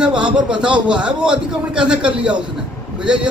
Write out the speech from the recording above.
वहां पर बसा हुआ है, वो अतिक्रमण कैसे कर लिया उसने, मुझे ये।